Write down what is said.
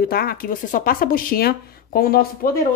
Tá? Aqui você só passa a buchinha com o nosso poderoso.